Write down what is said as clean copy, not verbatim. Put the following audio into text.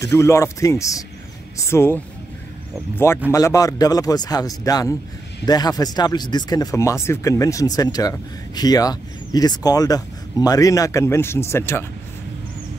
To do a lot of things. So what Malabar developers have done, they have established this kind of a massive convention center here. It is called Marina Convention Center.